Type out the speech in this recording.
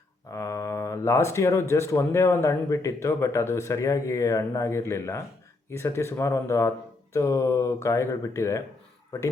Last year just ಒಂದೇ ಒಂದು ಹಣ್ಣು ಬಿಟ್ಟಿತ್ತು, ಬಟ್ ಅದು ಸರಿಯಾಗಿ ಹಣ್ಣಾಗಿರಲಿಲ್ಲ. ಈ ಸತಿ ಸುಮಾರು ಒಂದು 10 ಕಾಯಿಗಳು ಬಿಟ್ಟಿದೆ. ಬಟ್.